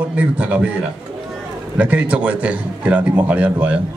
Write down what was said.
Nĩ irutaga wĩra. Rekei tũgwete kĩrathimo harĩ andũ aya.